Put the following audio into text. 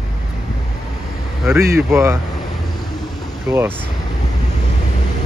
Риба. Класс.